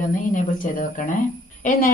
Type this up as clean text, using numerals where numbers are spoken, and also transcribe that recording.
ഒന്ന് ഇനേബിൾ ചെയ്ത് വെക്കണേ. ഇനി.